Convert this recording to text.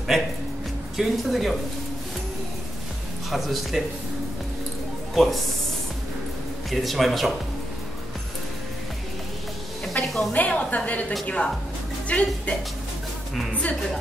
ね、急に来た時は外してこうです。入れてしまいましょう。やっぱりこう麺を食べるときはジュルってスープが。